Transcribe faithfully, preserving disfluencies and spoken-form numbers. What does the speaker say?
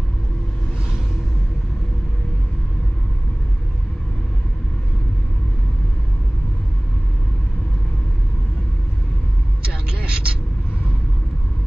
Turn left.